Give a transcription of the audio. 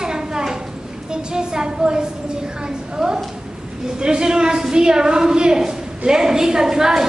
And fight. The treasure falls into the hands of... The treasure must be around here. Let's dig and try.